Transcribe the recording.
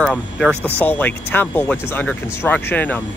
There's the Salt Lake Temple, which is under construction.